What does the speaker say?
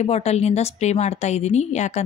ಬಾಟಲ್ನಿಂದ spray ಮಾಡ್ತಾ ಇದ್ದೀನಿ. ಯಾಕಂದರೆ.